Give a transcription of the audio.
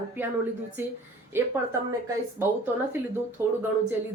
રૂપિયાનું લીધું છે એ પણ તમને કહીશ. બહુ તો નથી લીધું, થોડું ઘણું જે લીધું.